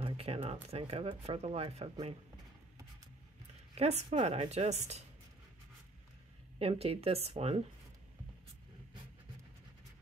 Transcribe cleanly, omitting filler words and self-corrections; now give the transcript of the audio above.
I cannot think of it for the life of me. Guess what? I just emptied this one.